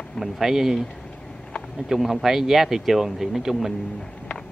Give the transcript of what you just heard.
Mình phải nói chung không phải giá thị trường thì nói chung mình.